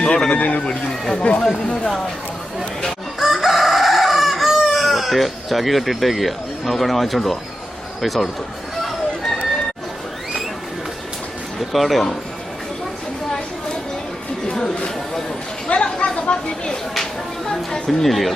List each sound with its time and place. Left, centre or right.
0.3 s speech: left
1.4 s speech: centre
3.2 s chicken: centre
8.0 s speech: centre
8.8 s a sound: centre
11.7 s speech: centre
14.5 s a sound: centre
15.7 s chatter: left
16.9 s a sound: centre
18.0 s speech: centre